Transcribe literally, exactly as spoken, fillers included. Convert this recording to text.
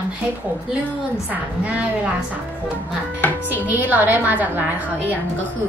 ให้ผมลื่นสางง่ายเวลาสระผมอะสิ่งที่เราได้มาจากร้านเขาอีกอย่างก็คือ